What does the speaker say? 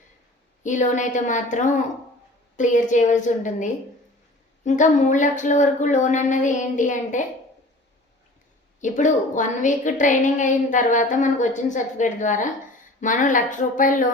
ఈ లోన్ అయితే మాత్రం క్లియర్ చేయవలసి ఉంటుంది. ఇంకా 3 లక్షల వరకు లోన్ అన్నది ఏంటి అంటే, ఇప్పుడు 1 వీక్ ట్రైనింగ్ అయిన తర్వాత మనకు వచ్చిన సర్టిఫికేట్ ద్వారా మనం 1,00,000 రూపాయల లోన్.